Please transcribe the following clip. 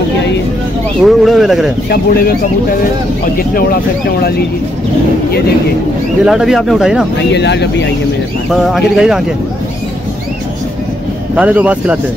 उड़े हुए लग रहे हैं। सब उड़े हुए कबूतर हैं और जितने उड़ा सकते हैं उड़ा लीजिए। ये देखिए, ये लाट अभी आपने उठाई ना? हाँ, ये लाट अभी आई है मेरे पास। आगे दिखाइए, आगे काले दो बाज खिलाते हैं।